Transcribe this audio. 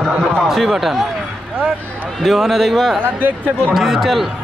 3 button দিয়ে ওখানে দেখবা ডিজিটাল।